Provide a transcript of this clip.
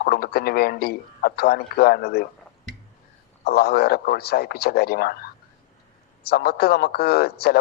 കുടുംബത്തിന് വേണ്ടി അധ്വാനിക്കുക എന്നത് അള്ളാഹു ഏറെ പ്രോത്സാഹിപ്പിച്ച കാര്യമാണ്. സമ്പത്ത് നമുക്ക്.